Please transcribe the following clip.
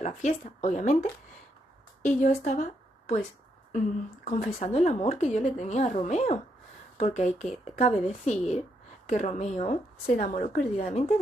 La fiesta, obviamente. Y yo estaba, pues, confesando el amor que yo le tenía a Romeo. Porque cabe decir que Romeo se enamoró perdidamente.